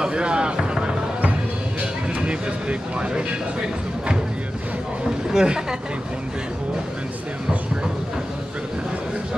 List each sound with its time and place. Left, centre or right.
0.0 s music: right
2.1 s vehicle: right
5.3 s speech: centre